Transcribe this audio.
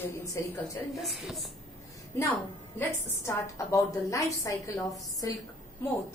In sericulture industries. Now let's start about the life cycle of silk moth.